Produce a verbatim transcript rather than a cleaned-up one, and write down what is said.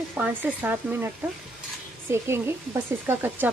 पाँच से सात मिनट तक सेकेंगे, बस इसका कच्चा।